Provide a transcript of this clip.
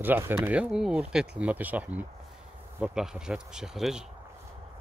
رجعت هنايا ولقيت المطيشه برك خرجت، كلشي خرج.